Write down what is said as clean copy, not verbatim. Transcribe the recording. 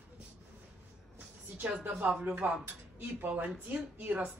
Сейчас добавлю вам и палантин, и